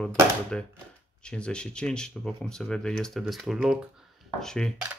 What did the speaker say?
O doză de 55, după cum se vede este destul loc și